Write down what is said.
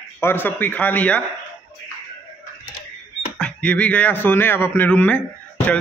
और सब कोई खा लिया। ये भी गया सोने अब अपने रूम में। चल।